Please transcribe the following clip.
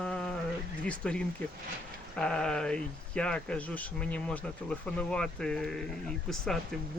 Дві сторінки. Я кажу, що мені можна телефонувати і писати.